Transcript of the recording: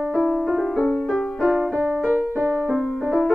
(no speech)